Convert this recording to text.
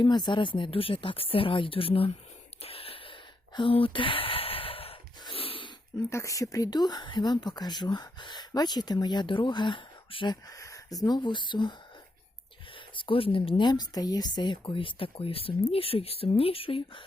Зараз не дуже так все райдужно. От. Так що прийду і вам покажу. Бачите, моя дорога вже знову з кожним днем стає все якоюсь такою сумнішою, сумнішою.